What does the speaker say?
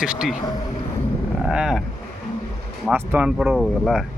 60. ಮಸ್ತ್ ಅನ್ಬಿಡು ಎಲ್ಲ.